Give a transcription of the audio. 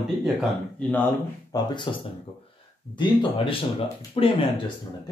Economy, ఈ 4 topics వస్తాయి మీకు. దీంతో అడిషనల్గా ఇప్పుడు ఏం యాడ్ చేస్తున్నాడంటే